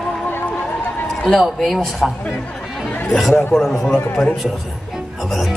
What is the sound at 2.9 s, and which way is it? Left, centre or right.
Chatter, left.